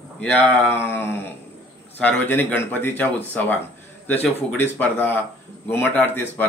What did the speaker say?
ह्या सार्वजनीक गणपतीच्या उत्सवान, जशें फुगडी स्पर्धा, घुमट आरती स्पर्धा.